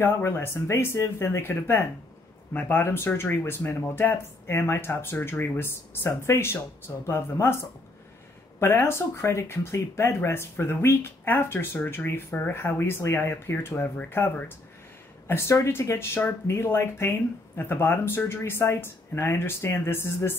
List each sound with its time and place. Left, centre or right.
0.0 s speech: left
12.1 s speech: left